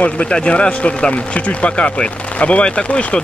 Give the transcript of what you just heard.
Может быть, один раз что-то там чуть-чуть покапает. А бывает такое, что